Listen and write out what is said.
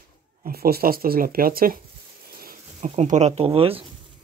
Am fost astăzi la piață, am cumpărat ovăz.